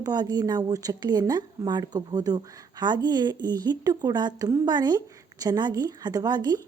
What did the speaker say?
ನಾವು ಚಕ್ಲಿಯನ್ನು ಮಾಡ್ಕೋಬಹುದು. ಹಾಗೆಯೇ ಈ ಹಿಟ್ಟು ಕೂಡ ತುಂಬಾ ಚೆನ್ನಾಗಿ ಹದವಾಗಿ.